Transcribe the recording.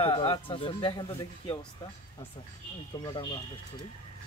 আচ্ছা আচ্ছা, দেখেন তো দেখি কি অবস্থা। আচ্ছা, এই কমলাটা আমরা হারভেস্ট করি।